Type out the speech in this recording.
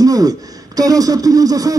Teraz jak pieniądze.